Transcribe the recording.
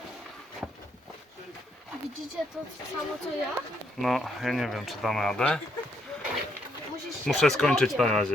Widzicie to samo co ja? No, ja nie wiem, czy dam radę. Musisz Muszę skończyć na razie.